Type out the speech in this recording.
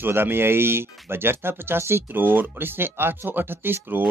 में आई। बजट था 85 करोड़ और इसने 838 करोड़।